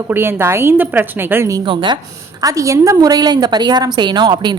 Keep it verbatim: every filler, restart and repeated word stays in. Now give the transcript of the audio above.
இருக்கக்கூடிய இந்த ஐந்து பிரச்சனைகள் நீங்குங்க. அது எந்த முறையில் இந்த பரிகாரம் செய்யணும் அப்படின்ற.